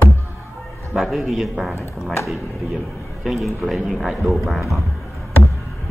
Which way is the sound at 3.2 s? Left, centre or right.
Centre.